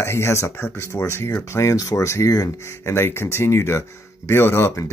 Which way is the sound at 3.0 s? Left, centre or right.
Left.